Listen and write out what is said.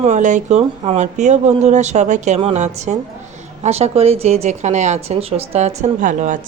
আলাইকুম আমার প্রিয় বন্ধুরা, সবাই কেমন আছেন? আশা করি যে যেখানে আছেন সুস্থ আছেন, ভালো আছেন।